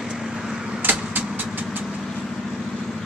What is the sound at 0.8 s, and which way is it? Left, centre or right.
Vehicle, right.